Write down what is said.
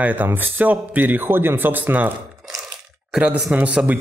На этом все. Переходим, собственно, к радостному событию.